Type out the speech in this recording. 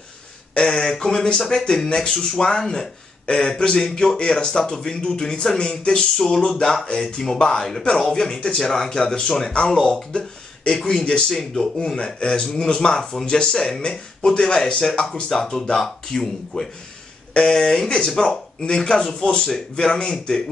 Come ben sapete, il Nexus One, per esempio, era stato venduto inizialmente solo da T-Mobile, però ovviamente c'era anche la versione Unlocked e quindi, essendo uno smartphone GSM, poteva essere acquistato da chiunque. Invece però, nel caso fosse veramente